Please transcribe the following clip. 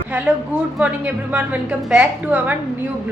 Hello, good morning everyone, welcome back to our new.